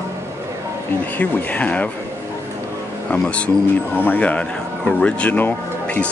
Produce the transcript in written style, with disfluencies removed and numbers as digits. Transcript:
And here we have, I'm assuming, oh my God, original piece.